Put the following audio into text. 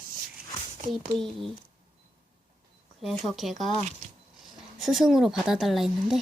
뿌이뿌이. 그래서 걔가 스승으로 받아달라 했는데.